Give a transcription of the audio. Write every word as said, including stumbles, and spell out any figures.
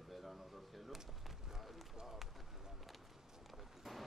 Վերանորոգելու, դա արդեն հիվանդանոց է կոնկրետ։